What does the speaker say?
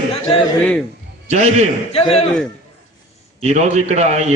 జై భీమ్. జై భీమ్. జై భీమ్. ఈరోజు ఇక్కడ.